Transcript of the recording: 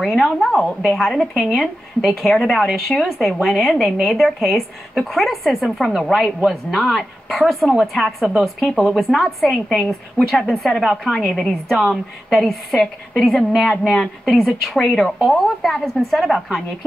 No, they had an opinion. They cared about issues. They went in. They made their case. The criticism from the right was not personal attacks of those people. It was not saying things which have been said about Kanye, that he's dumb, that he's sick, that he's a madman, that he's a traitor. All of that has been said about Kanye.